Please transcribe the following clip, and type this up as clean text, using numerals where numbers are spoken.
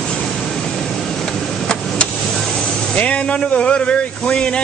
And under the hood, a very clean